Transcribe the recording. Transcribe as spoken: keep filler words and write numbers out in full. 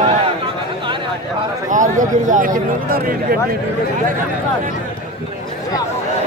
आगे गिर जाएगा।